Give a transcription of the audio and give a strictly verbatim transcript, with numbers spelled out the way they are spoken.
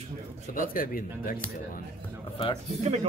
So that's gotta be in the deck still, huh? Effect.